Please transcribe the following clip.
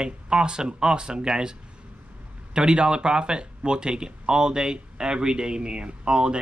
Awesome, awesome, guys. $30 profit, we'll take it all day, every day, man. All day.